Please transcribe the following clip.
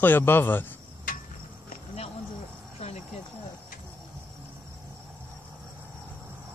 Above us. And that one's trying to catch up.